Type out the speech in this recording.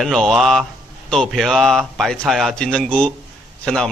莲藕啊、豆皮啊、白菜啊、金针菇。现在我们。